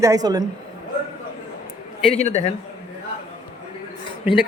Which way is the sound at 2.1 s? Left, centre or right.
Left.